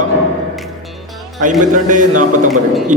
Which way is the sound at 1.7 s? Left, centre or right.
Right.